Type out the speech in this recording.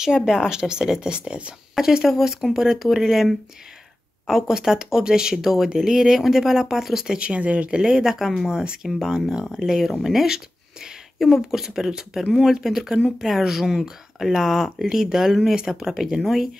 Și abia aștept să le testez. Acestea au fost cumpărăturile. Au costat 82 de lire, undeva la 450 de lei, dacă am schimba în lei românești. Eu mă bucur super, super mult pentru că nu prea ajung la Lidl, nu este aproape de noi.